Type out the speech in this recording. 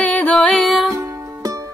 Ir.